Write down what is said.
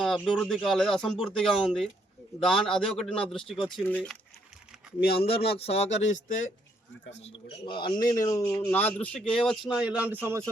అభివృద్ధి కాలేదు, అసంపూర్తిగా ఉంది. అదే ఒకటి నా దృష్టికి వచ్చింది. మీ అందరు నాకు సహకరిస్తే అన్నీ నేను నా దృష్టికి ఏ వచ్చినా ఎలాంటి సమస్యలు.